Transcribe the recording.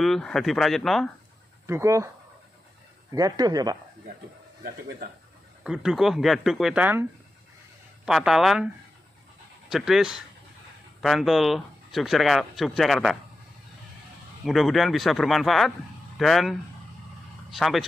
Hadi Prayitno, Dukuh Gaduh ya Pak? Gaduk Wetan. Dukuh Gaduk Wetan, Patalan, Jetis, Bantul, Yogyakarta. Mudah-mudahan bisa bermanfaat dan sampai jumpa.